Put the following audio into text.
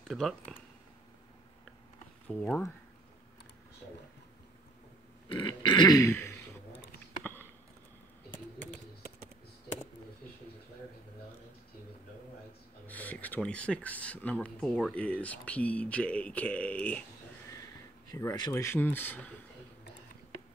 Good luck. 4. 626. Number 4 is PJK. Congratulations.